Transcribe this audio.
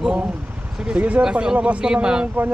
Oo. Sige sir, Kaso ang pakilabas na lang problema, yung kanya.